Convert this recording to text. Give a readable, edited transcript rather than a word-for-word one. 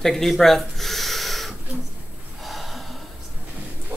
Take a deep breath.